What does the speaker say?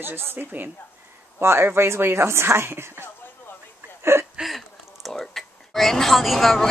Just sleeping while everybody's waiting outside. Dork. We're in Haleiwa. We're